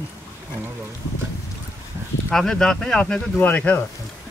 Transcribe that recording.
আপনি দাঁত নেই, আপনি তো দুয়ারে খেয়ে পাচ্ছেন।